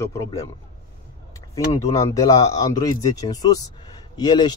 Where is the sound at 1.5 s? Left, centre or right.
Centre.